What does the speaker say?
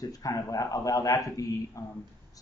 To kind of allow that to be.